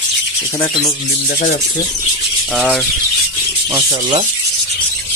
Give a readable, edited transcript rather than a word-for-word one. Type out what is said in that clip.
এখানে একটা নতুন ডিম দেখা যাচ্ছে। আর মাশাআল্লাহ।